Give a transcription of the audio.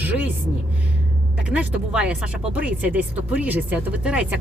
Жизни. Так знаєш, то буває, Саша побриється десь, то поріжеться, то витирається.